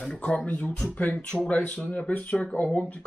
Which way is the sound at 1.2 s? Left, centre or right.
Centre.